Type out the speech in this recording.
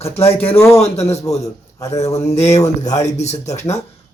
ಕತ್ಲಾಯ್ತೇನೋ ಅಂತ ಅನ್ನಿಸ್ಬೋದು, ಆದರೆ ಒಂದೇ ಒಂದು ಗಾಳಿ ಬೀಸಿದ ತಕ್ಷಣ.